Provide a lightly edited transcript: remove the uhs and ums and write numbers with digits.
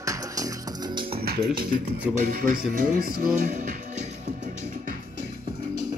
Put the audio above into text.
Modell steht, soweit ich weiß, hier nirgends drin.